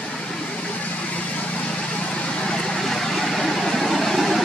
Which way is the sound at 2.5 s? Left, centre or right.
Centre.